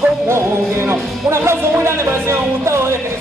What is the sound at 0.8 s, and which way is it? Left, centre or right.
Speech, right.